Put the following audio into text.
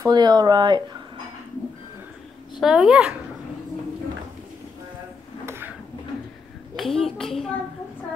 Fully alright. So yeah. Key.